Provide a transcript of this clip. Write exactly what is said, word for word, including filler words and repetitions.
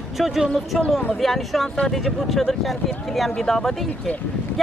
Çocuğumuz, çoluğumuz, yani şu an sadece bu çadır kenti etkileyen bir dava değil ki.